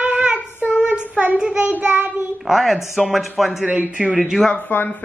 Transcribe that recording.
I had so much fun today, Daddy. I had so much fun today, too. Did you have fun,